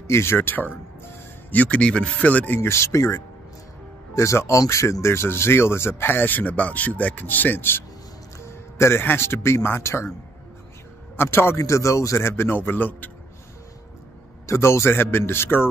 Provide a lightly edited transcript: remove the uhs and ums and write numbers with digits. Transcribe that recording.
Is your turn. You can even feel it in your spirit. There's an unction, there's a zeal, there's a passion about you that can sense that it has to be my turn. I'm talking to those that have been overlooked, to those that have been discouraged.